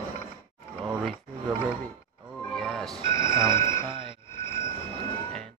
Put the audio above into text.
Go retrigger, baby. Oh yes, time 5 and.